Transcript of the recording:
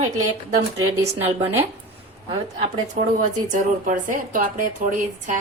એટલે એકદમ ટ્રેડિશનલ બને. હવે આપણે થોડું હજી જરૂર પડશે, તો આપણે થોડી છાશ.